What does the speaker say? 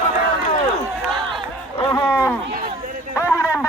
এবং অভিনন্দন।